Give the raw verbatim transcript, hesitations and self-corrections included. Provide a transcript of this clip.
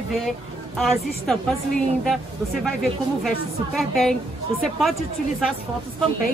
Ver as estampas lindas, você vai ver como veste super bem. Você pode utilizar as fotos também.